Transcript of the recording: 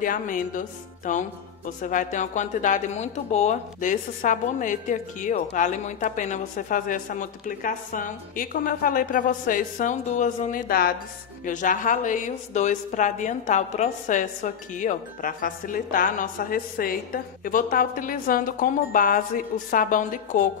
De amêndoas. Então, você vai ter uma quantidade muito boa desse sabonete aqui, ó. Vale muito a pena você fazer essa multiplicação. E como eu falei pra vocês, são duas unidades. Eu já ralei os dois pra adiantar o processo aqui, ó, pra facilitar a nossa receita. Eu vou estar utilizando como base o sabão de coco.